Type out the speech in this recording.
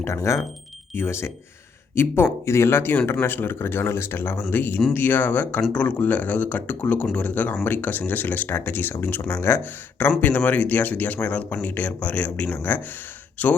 அப்படின்ட்டானுங்க USA. இப்போ இது எல்லாத்தையும் இன்டர்நேஷ்னல் இருக்கிற ஜேர்னலிஸ்ட் எல்லாம் வந்து இந்தியாவை கண்ட்ரோல்குள்ளே, அதாவது கட்டுக்குள்ளே கொண்டு வரதுக்காக அமெரிக்கா செஞ்ச சில ஸ்ட்ராட்டஜிஸ் அப்படின்னு சொன்னாங்க. ட்ரம்ப் இந்த மாதிரி வித்தியாச வித்தியாசமாக ஏதாவது பண்ணிகிட்டே இருப்பார் அப்படின்னாங்க. ஸோ.